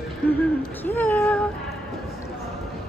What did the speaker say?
Cute.